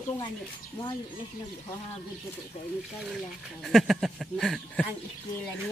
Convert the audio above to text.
Ko nga ni, mayo nas naghahagod ko sa ini kaya. Ang eskwela.